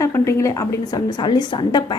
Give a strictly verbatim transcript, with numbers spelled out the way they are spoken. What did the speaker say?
பண்ணுறீங்களே அப்படின்னு சொல்லி சொல்லி சண்டை.